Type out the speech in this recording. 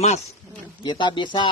Mas, kita bisa.